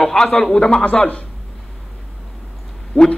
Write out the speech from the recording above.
حصل وده ما حصلش.